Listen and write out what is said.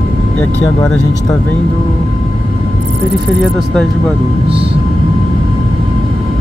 E aqui agora a gente está vendo periferia da cidade de Guarulhos.